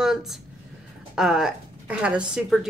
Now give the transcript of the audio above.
I had a super